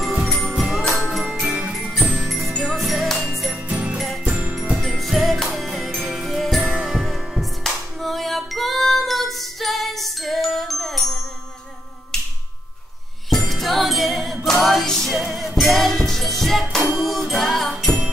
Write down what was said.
Wzniosę ręce w górę, powiem, że w niebie jest moja pomoc, szczęście me. Kto nie boi się, wierzy, że się uda.